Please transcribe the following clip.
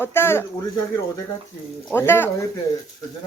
어따 우리 자기를 어디 갔지? 어디다- 옆에 서전.